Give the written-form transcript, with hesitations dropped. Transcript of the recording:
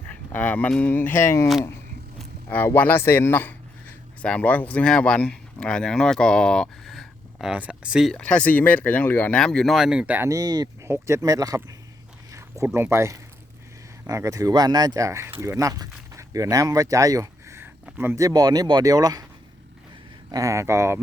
มันแห้งวันละเซนเนาะ 365 วัน อย่างน้อยก็ถ้า 4 เมตรก็ยังเหลือน้ำอยู่น้อยนึ่ง แต่อันนี้ 6-7 เมตรแล้วครับ ขุดลงไป ก็ถือว่าน่าจะเหลือนัก เหลือน้ำไว้ใจ๊อยู่ มันจะบ่อนี้บ่อเดียวเหรอ ก็